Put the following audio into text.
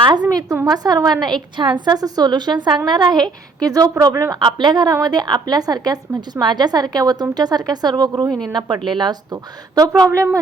आज मी तुम्हा सर्वांना एक छानसं असं सोल्युशन सांगणार आहे की जो प्रॉब्लेम आपल्या घरामध्ये आपल्यासारख्याच, म्हणजेच माझ्यासारख्या व तुमच्यासारख्या सर्व गृहिणींना पडलेला असतो. तो प्रॉब्लेम.